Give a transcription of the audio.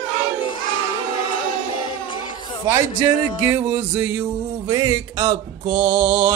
Fajr gives you wake up call.